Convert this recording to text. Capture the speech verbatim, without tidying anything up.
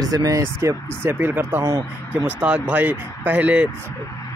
से मैं इसके इससे अपील करता हूँ कि मुश्ताक भाई पहले।